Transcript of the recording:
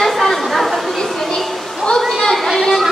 皆さん納得ですよね。大きなジャイアン。